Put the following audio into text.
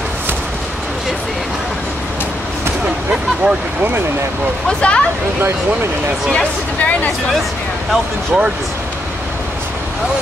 Too busy. There's some gorgeous women in that book. What's that? There's nice women in that book. Yes, it's a very nice woman here. Health insurance. Gorgeous.